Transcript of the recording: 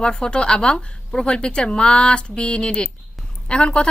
Photo এবং profile picture must be needed. এখন কথা।